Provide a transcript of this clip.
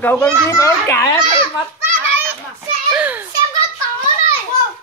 Cậu con gì có cái á, mắt. Xem con to này.